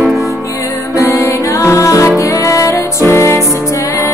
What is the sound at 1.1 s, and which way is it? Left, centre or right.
Music, left.